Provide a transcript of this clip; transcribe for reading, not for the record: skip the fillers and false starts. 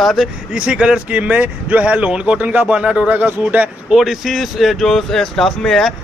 साथ इसी colour scheme में जो है लोन कॉटन का बाना डोरा का सूट है और इसी जो स्टफ में है।